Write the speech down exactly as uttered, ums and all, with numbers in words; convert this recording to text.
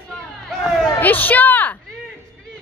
Еще!